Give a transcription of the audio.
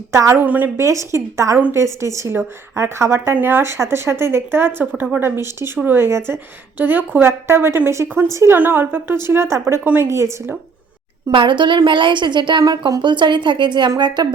দারুণ, মানে বেশ কি দারুণ টেস্টি ছিল। আর খাবারটা নেওয়ার সাথে সাথেই দেখতে পাচ্ছ ফোঁটা ফোঁটা বৃষ্টি শুরু হয়ে গেছে। যদিও খুব একটা এটা বেশিক্ষণ ছিল না, অল্প একটু ছিল, তারপরে কমে গিয়েছিল। বারোদোলের মেলায় এসে যেটা আমার কম্পালসারি থাকে যে আমরা একটা